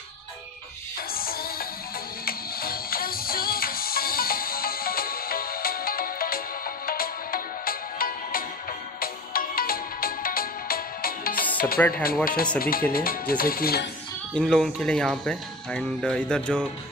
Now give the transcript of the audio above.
Separate hand wash है सभी के लिए, जैसे कि इन लोगों के लिए यहाँ पे, एंड इधर जो।